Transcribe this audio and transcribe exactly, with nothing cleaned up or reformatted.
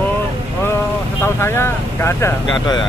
Oh, oh, setahu saya nggak ada. Nggak ada ya?